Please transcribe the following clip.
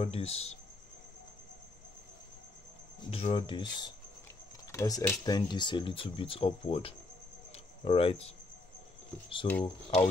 Draw this. Let's extend this a little bit upward. All right, so I'll